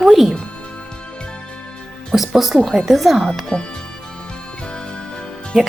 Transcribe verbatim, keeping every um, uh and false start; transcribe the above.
Хворів. Ось послухайте загадку.